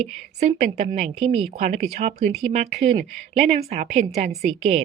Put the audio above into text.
ซึ่งเป็นตำแหน่งที่มีความรับผิดชอบพื้นที่มากขึ้น และนางสาวเพ็ญจันทร์ศรีเกต